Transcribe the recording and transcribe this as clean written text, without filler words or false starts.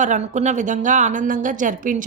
వారు అనుకున్న విధంగా ఆనందంగా జరిపించారు.